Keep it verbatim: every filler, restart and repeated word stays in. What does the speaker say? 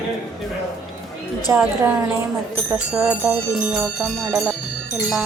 ಜಾಗರಣೆ ಮತ್ತು ಪ್ರಸಾದ ವಿನಿಯೋಗ ಮಾಡಲ ಎಲ್ಲ.